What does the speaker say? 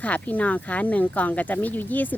ค่ะพี่น้องคะ หนึ่งกล่องก็จะมีอยู่